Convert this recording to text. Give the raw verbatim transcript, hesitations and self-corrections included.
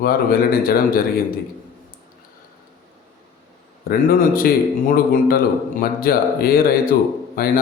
వారు వెల్లడించడం జరిగింది. రెండు నుంచి మూడు గుంటలు మధ్య ఏ రైతు అయినా.